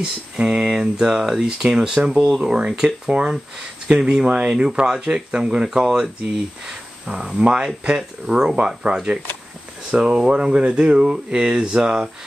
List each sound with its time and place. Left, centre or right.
0.0 s speech: centre
7.3 s speech: right